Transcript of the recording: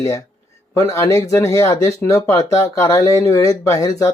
पण अनेक जण हे आदेश न पाळता कार्यालयीन वेळेत बाहेर जात.